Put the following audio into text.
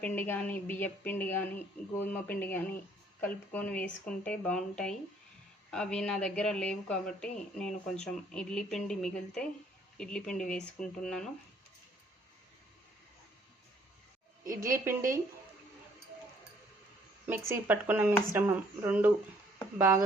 పిండి కానీ బియ్యం పిండి కానీ గోధుమ పిండి కానీ కలుపుకొని వేసుకుంటే బాగుంటాయి. అవి నా దగ్గర లేవు కాబట్టి నేను కొంచెం ఇడ్లీ పిండి మిగిలితే ఇడ్లీ పిండి వేసుకుంటున్నాను. ఇడ్లీ పిండి మిక్సీ పట్టుకున్న మిశ్రమం రెండు బాగా.